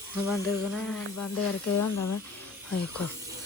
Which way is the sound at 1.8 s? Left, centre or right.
Left.